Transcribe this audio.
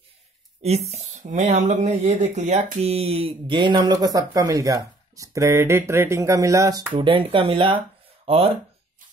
इसमें हम लोग ने ये देख लिया कि गेन हम लोग को सबका मिल गया, क्रेडिट रेटिंग का मिला, स्टूडेंट का मिला और।